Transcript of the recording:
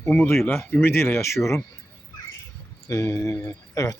Umuduyla, ümidiyle yaşıyorum. Evet.